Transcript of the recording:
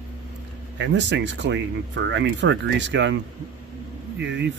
And this thing's clean for, I mean, for a grease gun, you